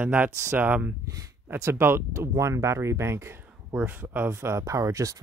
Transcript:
And that's about one battery bank worth of power just